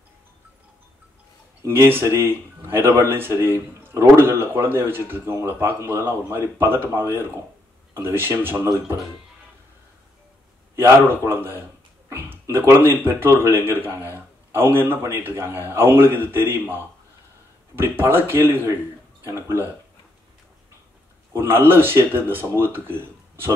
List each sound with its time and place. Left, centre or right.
1.6 s a man's voice: right
10.8 s a man's voice: right
21.3 s speech: right